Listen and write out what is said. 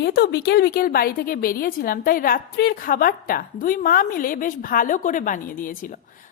যেহেতু বিকেল বিকেল বাড়ি থেকে বেরিয়েছিলাম, তাই রাত্রির খাবারটা দুই মা মিলে বেশ ভালো করে বানিয়ে দিয়েছিল।